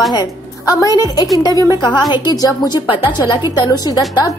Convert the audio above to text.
है। अमय ने एक इंटरव्यू में कहा है कि जब मुझे पता चला कि तनुश्री दत्ता।